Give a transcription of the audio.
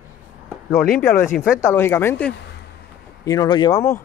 Lo limpia, lo desinfecta, lógicamente, y nos lo llevamos.